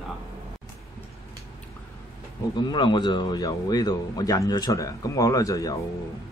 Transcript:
啊。好，咁咧我就由呢度我印咗出嚟啊。咁我咧就有。